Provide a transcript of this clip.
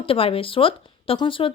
করতে পারবে স্রোত, তখন স্রোত।